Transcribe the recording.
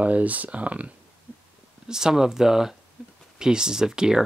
Was some of the pieces of gear.